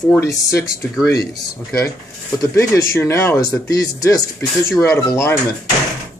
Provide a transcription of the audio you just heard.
46 degrees, okay? But the big issue now is that these discs, because you were out of alignment,